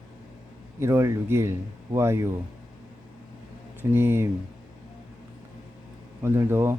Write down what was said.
1월 6일 후아유. 주님, 오늘도